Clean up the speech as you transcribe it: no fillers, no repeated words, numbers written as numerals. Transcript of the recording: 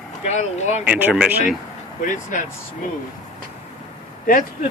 Got a long Intermission. Length, but it's not smooth. That's the